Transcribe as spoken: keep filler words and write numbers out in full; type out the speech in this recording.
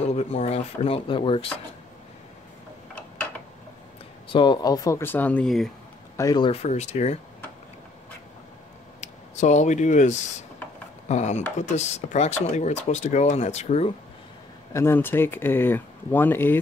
A little bit more off, or no, that works. So I'll focus on the idler first here. So all we do is um, put this approximately where it's supposed to go on that screw, and then take a one eighth.